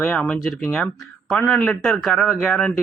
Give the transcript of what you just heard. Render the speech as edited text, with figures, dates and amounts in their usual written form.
அமைஞ்சிருக்குங்க. 12 லிட்டர் கறவை கேரண்டி.